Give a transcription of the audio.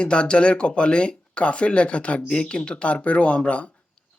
দাজ্জালের কপালে কাফের লেখা থাকবে, কিন্তু তারপরেও আমরা